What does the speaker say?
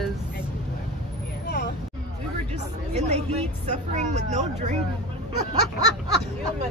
We were just in the heat suffering with no drink.